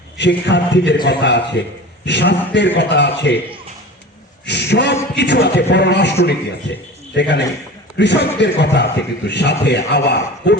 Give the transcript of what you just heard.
শিক্ষার্থীদের কথা আছে, স্বাস্থ্যের কথা আছে, সব কিছু আছে, পররাষ্ট্রনীতি আছে, সেখানে কৃষকদের কথা আছে, কিন্তু সাথে আবার।